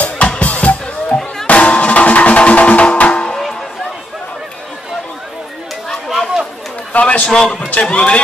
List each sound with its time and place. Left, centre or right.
0.4 s music: left
6.0 s chatter: centre
6.9 s a man's voice: left